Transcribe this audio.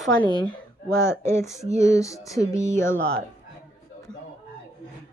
Funny. Well, it's used to be a lot.